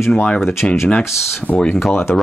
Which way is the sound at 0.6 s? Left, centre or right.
Left.